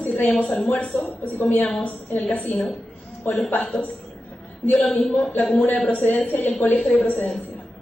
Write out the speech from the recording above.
Si traíamos almuerzo o si comíamos en el casino o en los pastos. Dio lo mismo la comuna de procedencia y el colegio de procedencia.